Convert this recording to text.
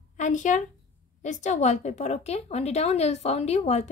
And here is the wallpaper. Okay, on the down you'll find the wallpaper.